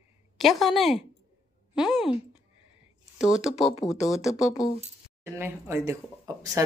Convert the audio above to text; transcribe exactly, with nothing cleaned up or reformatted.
क्या खाना है? हम्म तो तो पोपू तो तो पोपू में। और देखो अब।